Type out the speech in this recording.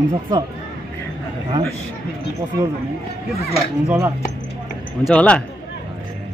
हुनसक्छ? पोसिबल छ नि? के जस्तो लाग्छ, हुन्छ होला? हुन्छ होला।